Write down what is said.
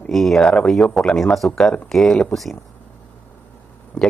Y agarra brillo por la misma azúcar que le pusimos. Ya.